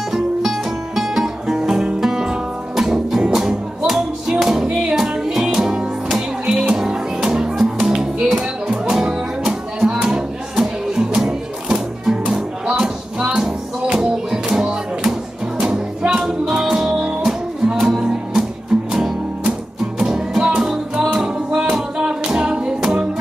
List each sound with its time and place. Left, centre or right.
0.1 s music: centre
13.2 s music: right